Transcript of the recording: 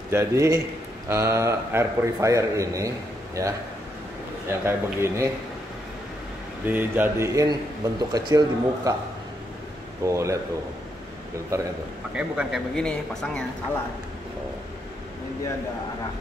Jadi air purifier ini ya, yang kayak begini dijadiin bentuk kecil di muka. Tuh lihat tuh filternya tuh. Makanya bukan kayak begini pasangnya, salah. Oh. Ini dia ada arah.